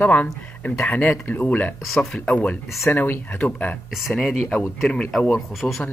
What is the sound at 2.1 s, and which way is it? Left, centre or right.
Speech, left.